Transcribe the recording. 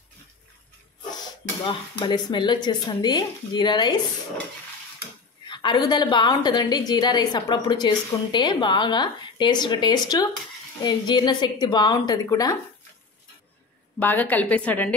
భలే స్మెల్ వచ్చేస్తుంది జీరా రైస్. అరుగుదల బాగుంటుందండి జీరా రైస్ అప్పుడప్పుడు చేసుకుంటే, బాగా టేస్ట్ జీర్ణశక్తి బాగుంటుంది కూడా. బాగా కలిపేశాడండి.